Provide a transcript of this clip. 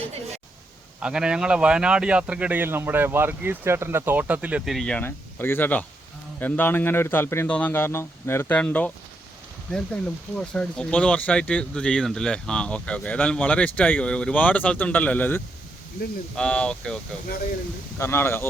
അങ്ങനെ ഞങ്ങളെ വയനാട് യാത്രക്കിടയിൽ നമ്മുടെ വർഗീസ് ചേട്ടന്റെ തോട്ടത്തിൽ എത്തിയിരിക്കുകയാണ്. വർഗീസ് ചേട്ടാ, എന്താണ് ഇങ്ങനെ ഒരു താല്പര്യം തോന്നാൻ കാരണം? നേരത്തെ ഉണ്ടോ? നേരത്തെ ഉണ്ട്, 30 വർഷമായിട്ട്. 30 വർഷമായിട്ട് ഇത് ചെയ്യുന്നുണ്ടല്ലേ? ആ, ഓക്കെ ഓക്കെ. ഏതായാലും വളരെ ഇഷ്ടമായി. ഒരുപാട് സ്ഥലത്തുണ്ടല്ലോ അല്ലേ ഇത്? ഉണ്ട്. ആ, okay okay okay. കർണാടകയിലുണ്ട്. കർണാടക.